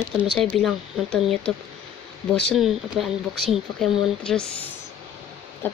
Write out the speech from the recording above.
Teman saya bilang nonton YouTube bosen apa unboxing Pokemon terus.